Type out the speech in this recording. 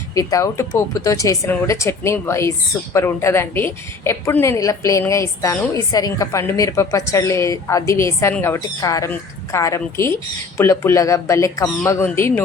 Without పోపుతో చేసిన కూడా chutney super ఉంటుందండి. ఎప్పుడు నేను ఇలా ప్లెయిన్గా ఇస్తాను. ఈసారి ఇంకా పండు మిరప పచ్చళ్ళు అది వేసాను కాబట్టి కారంకి పుల్ల పుల్లగా భలే కమ్మగా ఉంది.